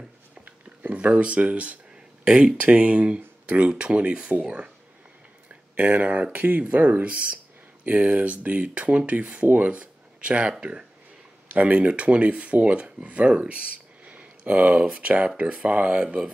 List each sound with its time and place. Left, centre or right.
0.5 s speech: right
5.8 s speech: right
9.7 s a sound: right
10.6 s speech: right